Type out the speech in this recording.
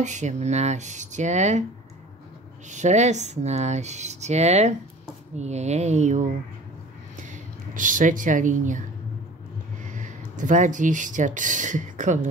18, 16, jeju, trzecia linia, 23 kolory.